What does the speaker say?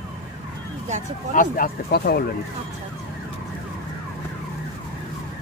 গাছে আস্তে আস্তে কথা বলবেন। আচ্ছা আচ্ছা।